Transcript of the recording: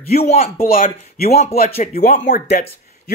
You want blood, you want bloodshed, you want more deaths.